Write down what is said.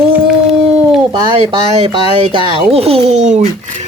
ไปไปไปจ้าโอ้โห